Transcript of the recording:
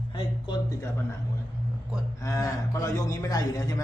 ให้ก้นติดกับผนังไว้ กด เพราะเรายกนี้ไม่ได้อยู่แล้วใช่ไหม